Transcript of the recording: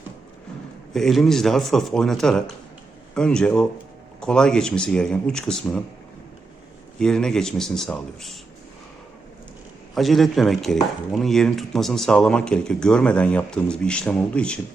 Ve elimizle hafif hafif oynatarak önce o kolay geçmesi gereken uç kısmının yerine geçmesini sağlıyoruz. Acele etmemek gerekiyor. Onun yerini tutmasını sağlamak gerekiyor. Görmeden yaptığımız bir işlem olduğu için.